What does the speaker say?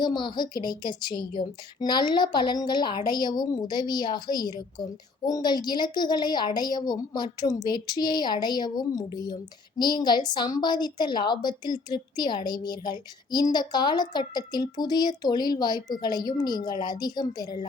அதிகமாக கிடைக்கச் செய்யும். நல்ல பலன்கள் அடையவும் உதவியாக இருக்கும். உங்கள் இலக்குகளை அடையவும் மற்றும் வெற்றியை அடையவும் முடியும். நீங்கள் சம்பாதித்த லாபத்தில் திருப்தி அடைவீர்கள். இந்த காலகட்டத்தில் புதிய தொழில் வாய்ப்புகளையும் நீங்கள் அதிகம் பெறலாம்.